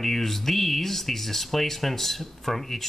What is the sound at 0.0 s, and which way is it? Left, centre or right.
Speech, centre.